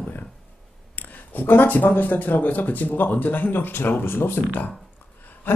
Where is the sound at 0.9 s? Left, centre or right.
Left.